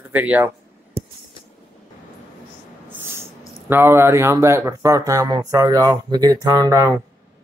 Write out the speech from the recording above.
The video. Alrighty, I'm back, but the first thing I'm gonna show y'all, we get it turned on.